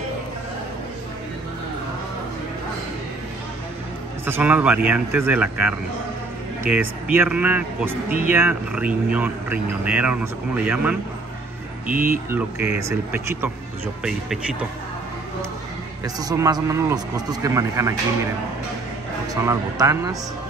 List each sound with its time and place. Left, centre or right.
4.3 s speech: centre
12.3 s a man's voice: centre
16.0 s a man's voice: centre
19.4 s a man's voice: centre